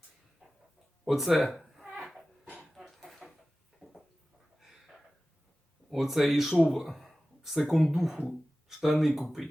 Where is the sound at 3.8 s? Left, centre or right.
Centre.